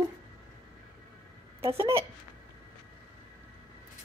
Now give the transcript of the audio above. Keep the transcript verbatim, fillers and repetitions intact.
Doesn't it?